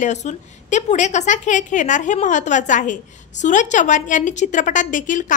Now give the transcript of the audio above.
असून ते पुढे कसा खेळ खेळणार हे महत्त्वाचं आहे. सूरज चव्हाण यांनी चित्रपटात देखील.